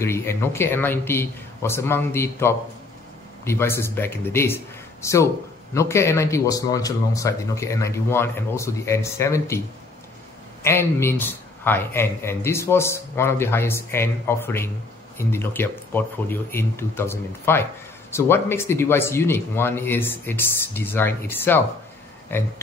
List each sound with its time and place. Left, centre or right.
0.0 s speech: centre
10.6 s speech: centre